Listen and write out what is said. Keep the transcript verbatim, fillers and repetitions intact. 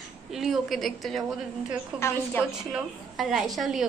লিওকে দেখতে যাবো, দুদিন থেকে খুব মিস করছিলাম। আর রাইসাও লিও।